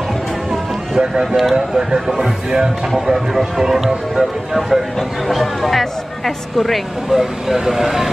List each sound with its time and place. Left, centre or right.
0.5 s music: centre
1.2 s speech: centre
1.7 s speech: centre
7.1 s speech: centre